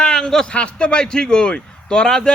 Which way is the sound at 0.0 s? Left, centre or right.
Centre.